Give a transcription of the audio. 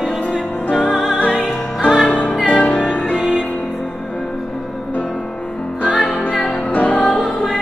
With light, I will never leave you. I will never go away.